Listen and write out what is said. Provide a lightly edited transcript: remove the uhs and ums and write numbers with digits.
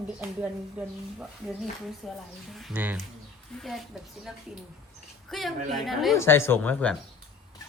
เดือนนี้สูญเสียหลายอยู่ แน่ มีแต่แบบศิลปิน คือยังปีนั้นเลย ใส่ส่งไหมเพื่อน